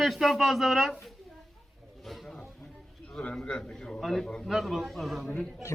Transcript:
5'ten fazla veren. Ali nerede balıklar abi?